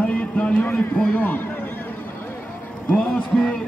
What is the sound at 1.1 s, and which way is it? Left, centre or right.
Speech, left.